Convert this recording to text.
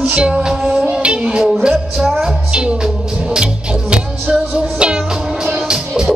Your reptile too. Adventures were found.